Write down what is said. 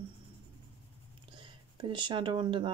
Bit of shadow under that.